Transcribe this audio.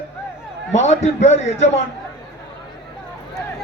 மாட்டின் பேர் எஜமான்.